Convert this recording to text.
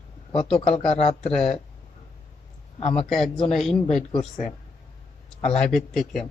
গতকালকার রাত্রে আমাকে একজনে ইনভাইট করছে লাইভের থেকে।